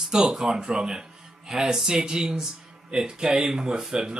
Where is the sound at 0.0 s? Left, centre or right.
Centre.